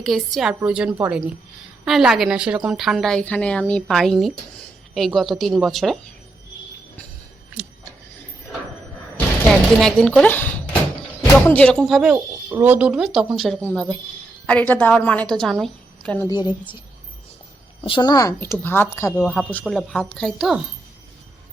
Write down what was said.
এসেছি, আর প্রয়োজন পড়েনি, মানে লাগে না সেরকম ঠান্ডা এখানে আমি পাইনি এই গত 3 বছরে। একদিন একদিন করে যখন যেরকমভাবে রোদ উঠবে তখন সেরকমভাবে। আর এটা দেওয়ার মানে তো জানোই কেন দিয়ে রেখেছি। শোনা একটু ভাত খাবে, ও হাপুস করলে ভাত খাই তো।